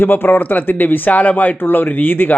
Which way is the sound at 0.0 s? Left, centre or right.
Left.